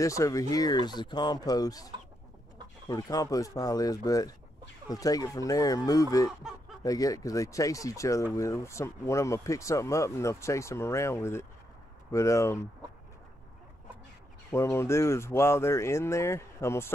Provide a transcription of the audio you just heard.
This over here is the compost, where the compost pile is, but they'll take it from there and move it. They get, because they chase each other with it. One of them will pick something up and they'll chase them around with it. But what I'm going to do is while they're in there, I'm going to start.